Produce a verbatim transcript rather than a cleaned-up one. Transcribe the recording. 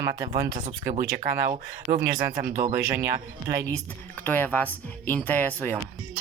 Tematem wojny, to subskrybujcie kanał. Również zachęcam do obejrzenia playlist, które Was interesują.